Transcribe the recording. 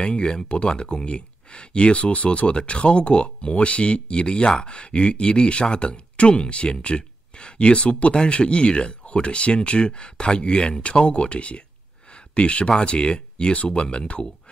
源源不断的供应。耶稣所做的超过摩西、以利亚与以利沙等众先知。耶稣不单是义人或者先知，他远超过这些。第18节，耶稣问门徒。